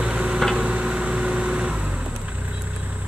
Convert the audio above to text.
(no speech)